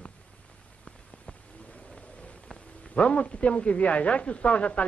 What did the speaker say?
Vamos que temos que viajar, que o sol já está.